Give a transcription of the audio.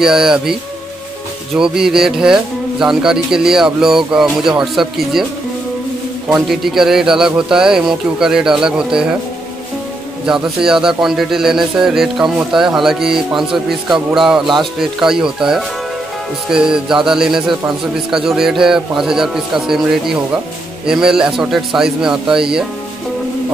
है अभी जो भी रेट है, जानकारी के लिए आप लोग मुझे व्हाट्सअप कीजिए। क्वांटिटी का रेट अलग होता है, MOQ का रेट अलग होते हैं। ज़्यादा से ज़्यादा क्वांटिटी लेने से रेट कम होता है। हालांकि 500 पीस का पूरा लास्ट रेट का ही होता है, उसके ज़्यादा लेने से 500 पीस का जो रेट है 5000 पीस का सेम रेट ही होगा। ML assorted size में आता है ये।